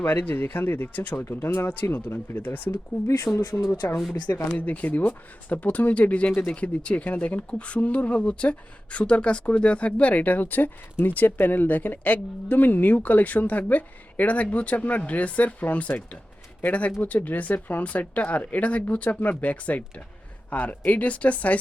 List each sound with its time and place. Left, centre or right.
0.0 s speech: left
1.2 s speech: left
2.1 s speech: left
3.3 s speech: left
3.8 s speech: left
4.5 s speech: left